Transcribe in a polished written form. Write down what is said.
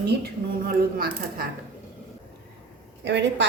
Minute নুন হলুদ মাখা থাক। এবারে।